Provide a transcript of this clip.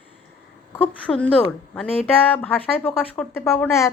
খুব সুন্দর, মানে এটা ভাষায় প্রকাশ করতে পারবো না।